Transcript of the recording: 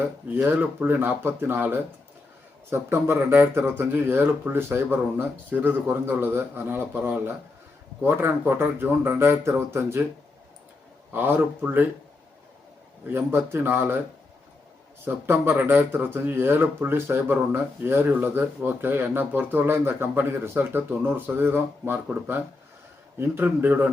7.44, September 2025 7.01, சிறிது குறைந்துள்ளது. அதனால் பரவாயில்ல. Quarter on quarter June 2025 6.84, September 2025 7.01 ஏறி உள்ளது. ஓகே, என்னை பொறுத்தவரை இந்த கம்பெனிக்கு ரிசல்ட்டு 90% மார்க் கொடுப்பேன். Interim dividend.